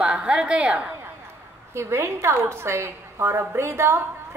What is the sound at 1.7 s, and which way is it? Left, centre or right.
A woman's voice, right.